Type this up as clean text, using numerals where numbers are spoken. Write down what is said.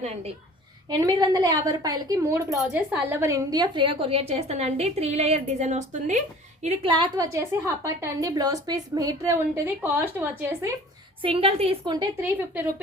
అండి. 850 రూపాయలకి మూడు blouses all over India ఫ్రీగా కొరియర్ చేస్తానండి. Three layer design వస్తుంది. ఇది క్లాత్ వచ్చేసి హపట్ అండి. బ్లౌజ్ పీస్ మీటరే ఉంటుంది. కాస్ట్ వచ్చేసి సింగిల్ తీసుకుంటే 350 రూపీస్.